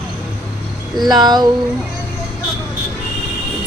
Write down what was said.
লাউ।